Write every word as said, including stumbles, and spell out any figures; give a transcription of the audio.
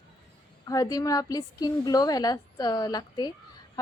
हळदीमुळे आपली skin glow व्हायला लागते.